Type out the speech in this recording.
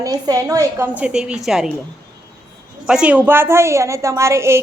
અને શેનો એકમ છે તે વિચારી લો. પછી ઊભા થઈ અને તમારે એક.